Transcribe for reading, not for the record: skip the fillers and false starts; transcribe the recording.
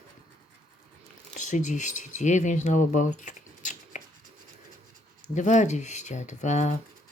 39 znowu boczki. 22.